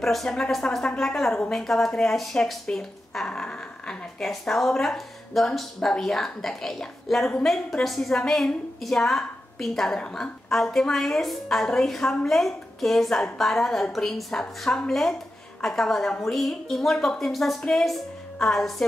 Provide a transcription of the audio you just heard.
Però sembla que està bastant clar que l'argument que va crear Shakespeare en aquesta obra doncs bevia d'aquella. L'argument precisament ja pinta drama. El tema és el rei Hamlet, que és el pare del príncep Hamlet, acaba de morir i molt poc temps després el seu